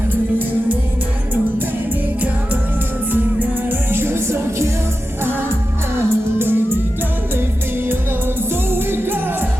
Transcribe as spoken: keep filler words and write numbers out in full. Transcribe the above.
You're so cute, ah, ah, baby, don't leave me alone. So we go.